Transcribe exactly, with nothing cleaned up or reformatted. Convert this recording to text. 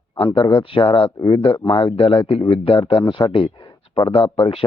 अंतर्गत शहरात विविध महाविद्यालयातील विद्यार्थ्यांसाठी स्पर्धा परीक्षा.